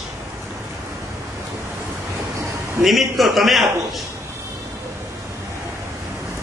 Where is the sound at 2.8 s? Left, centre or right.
Centre.